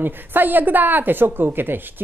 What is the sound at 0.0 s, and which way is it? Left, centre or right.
Speech, right.